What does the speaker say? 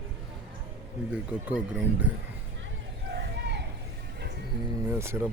இது கொக்கோ கிரவுண்டு. சிறப்பு.